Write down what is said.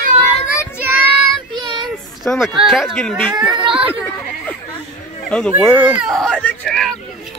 Are the champions. Sounds like a cat getting beat. Of the world. We are the champions.